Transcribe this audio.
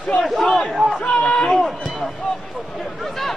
Second half.